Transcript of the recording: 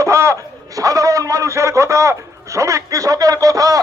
কথা, সাধারণ মানুষের কথা, শ্রমিক কৃষকের কথা।